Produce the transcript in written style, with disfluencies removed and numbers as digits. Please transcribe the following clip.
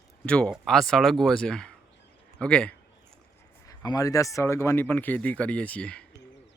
જુઓ, આ સળગવો છે. ઓકે, અમારે ત્યાં સળગવાની પણ ખેતી કરીએ છીએ.